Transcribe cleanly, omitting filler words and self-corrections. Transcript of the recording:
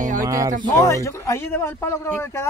No, ahí debajo del palo creo que quedaba.